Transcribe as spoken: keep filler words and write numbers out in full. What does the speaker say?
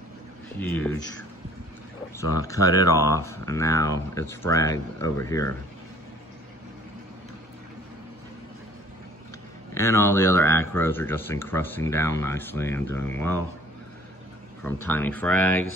Huge. So I cut it off, and now it's fragged over here. And all the other acros are just encrusting down nicely and doing well from tiny frags.